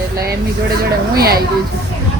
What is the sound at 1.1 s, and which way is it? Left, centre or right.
Speech, right.